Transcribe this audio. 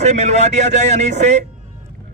से मिलवा दिया जाए अनीस से।